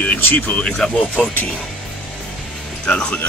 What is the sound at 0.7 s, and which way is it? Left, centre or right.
Speech, centre.